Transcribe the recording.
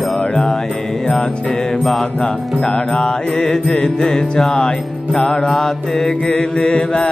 জড়ায়ে আছে বাধা ছাড়ায়ে যেতে চাই, ছাড়াতে গেলে।